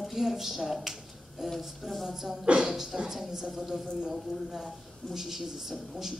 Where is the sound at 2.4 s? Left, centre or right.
Right.